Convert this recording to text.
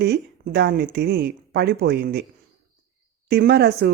దాన్ని తిని పడిపోయింది. తిమ్మరసు.